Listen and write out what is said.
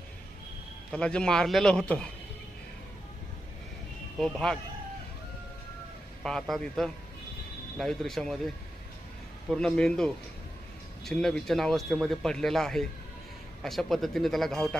त्याला जे मारलेलं होतं तो भाग पाहतात इथं लाईव्ह दृश्यामध्ये. पूर्ण मेंदू छिन्न विच्छिन्न अवस्थेमध्ये पडलेला आहे. अशा पद्धतीने त्याला घाव.